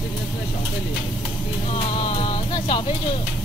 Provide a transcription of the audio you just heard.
这边是在小费里。哦，那小费就。